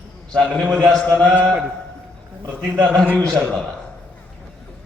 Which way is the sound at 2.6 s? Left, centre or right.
Centre.